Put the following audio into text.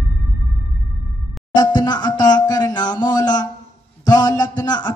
दौलत न अता करना मौला, दौलत न।